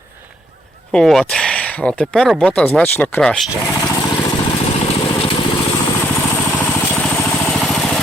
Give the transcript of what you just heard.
От. А тепер робота значно краща.